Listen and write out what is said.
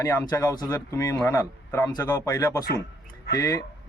आणि आमच्या गावचं जर तुम्ही म्हणाल तर आमचं गाव पहिल्यापासून हे.